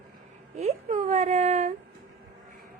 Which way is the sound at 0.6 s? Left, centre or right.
Right.